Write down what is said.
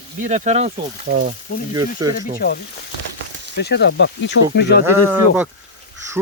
Bir referans oldu. Bunu Ha, bir göster 2-3 kere biç şunu. abi. Reşat abi bak, hiç ot Çok güzel. Ha, mücadelesi yok. Bak.